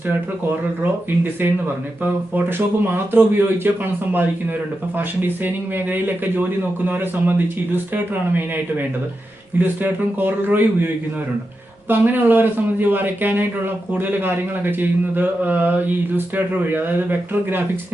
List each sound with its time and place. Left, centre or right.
0.8 s speech: right
5.9 s speech: right
9.6 s speech: right
11.9 s speech: right